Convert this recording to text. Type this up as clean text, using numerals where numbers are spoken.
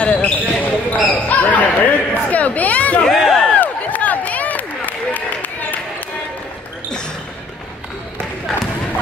Let's go, Ben. Yeah. Woo! Good job, Ben.